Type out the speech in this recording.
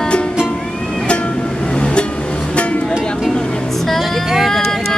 Dari A minor. Dari E.